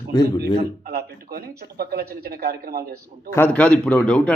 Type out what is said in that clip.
Very good, very అలా పెట్టుకొని చుట్టుపక్కల చిన్న చిన్న కార్యక్రమాలు చేసుకుంటూ. కాదు కాదు, ఇప్పుడు డౌట్.